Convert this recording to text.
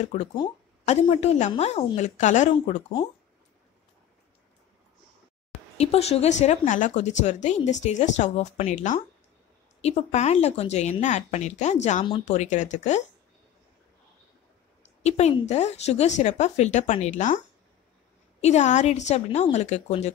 கொடுக்கும். அது மட்டும் இல்லாமல் உங்களுக்கு கலரும் கொடுக்கும். இப்போ சுகர் சிரப் நல்லா கொதிச்சு வருது. இந்த ஸ்டேஜில் ஸ்டவ் ஆஃப் பண்ணிடலாம். இப்போ பேனில் கொஞ்சம் எண்ணெய் ஆட் பண்ணியிருக்கேன் ஜாமுன் பொரிக்கிறதுக்கு. இப்போ இந்த சுகர் சிரப்பை ஃபில்டர் பண்ணிடலாம். இது ஆறிடுச்சு அப்படின்னா உங்களுக்கு கொஞ்சம்